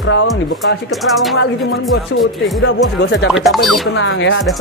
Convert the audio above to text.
Kerawang, di Bekasi, ke Kerawang lagi cuman buat syuting. Udah bos, gak usah capek-capek bos, tenang ya. Ada.